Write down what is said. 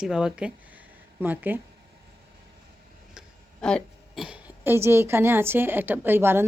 বাবাকে, মাকে। আর এই যে এখানে আছে একটা এই বারান্দা।